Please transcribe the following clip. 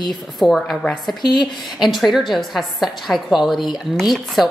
Beef for a recipe, and Trader Joe's has such high quality meat, so